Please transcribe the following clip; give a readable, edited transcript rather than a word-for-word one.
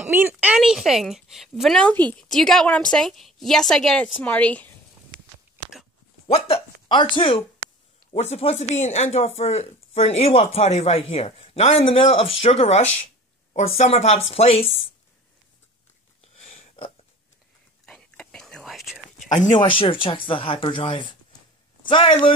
Mean anything. Vanellope, do you got what I'm saying? Yes, I get it, Smarty. What the? R2? We're supposed to be in Endor for an Ewok party right here. Not in the middle of Sugar Rush or Summer Pop's Place. I knew I should have checked the hyperdrive. Sorry, Lou.